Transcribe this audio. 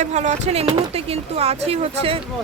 ভালো আছেন। এই মুহূর্তে কিন্তু আছি হচ্ছে।